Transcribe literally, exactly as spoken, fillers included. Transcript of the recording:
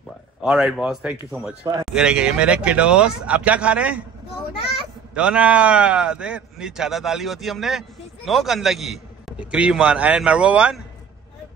Alright boss, thank you so much. ये मेरे kiddos, आप क्या खा रहे हैं? डोनट। नहीं ज्यादा डाली होती हमने, नो गंदगी। Cream one and Marwa one.